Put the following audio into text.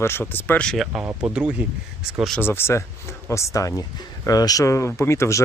Завершуватись перші, а по другій, скорше за все, останні. Що помітив, вже.